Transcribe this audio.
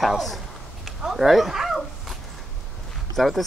House, right? Is that what this